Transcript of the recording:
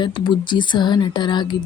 ಬುಜ್ಜಿ ಸಹ ನಟರಾಗಿದ್ದರು.